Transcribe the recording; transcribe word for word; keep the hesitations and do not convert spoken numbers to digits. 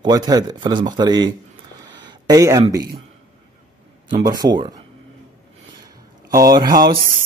Quiet هادئ، فلازم اختار إيه؟ A and B. Number four. Our house.